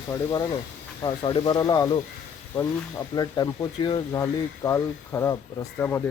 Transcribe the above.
12:30 नाही, हां, 12:30ला आलो, पण आपल्या टेम्पोची झाली काल खराब रस्त्यामध्ये.